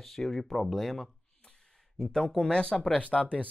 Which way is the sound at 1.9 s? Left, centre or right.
Centre.